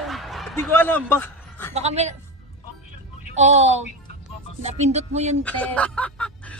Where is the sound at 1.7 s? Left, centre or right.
Centre.